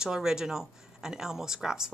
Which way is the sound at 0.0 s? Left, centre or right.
Centre.